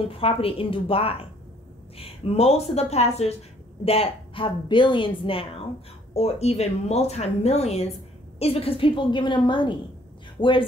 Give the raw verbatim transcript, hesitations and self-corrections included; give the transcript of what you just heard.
Property in Dubai. Most of the pastors that have billions now, or even multi-millions, is because people are giving them money. Whereas